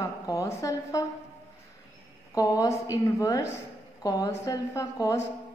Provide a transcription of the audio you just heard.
Cos alpha, cos inverse cos alpha, cos।